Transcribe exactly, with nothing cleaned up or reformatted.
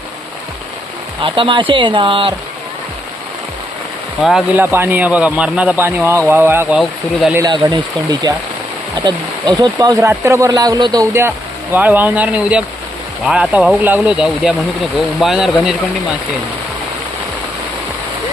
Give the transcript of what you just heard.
आता मासे येणार. वाळा गेला पाणी आहे बघा, मरणाचं पाणी वाह वाह वाळाक वाहूक सुरू झालेला गणेश कोंडीच्या. आता असोच पाऊस रात्रभर लागलो तर उद्या वाळ वाहणार नाही. उद्या वाळ आता वाहूक लागलो तर उद्या म्हणूक नको, उंबाळणार गणेश कोंडी, मासे येणार.